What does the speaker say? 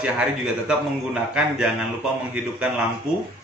Siang hari juga tetap menggunakan, jangan lupa menghidupkan lampu.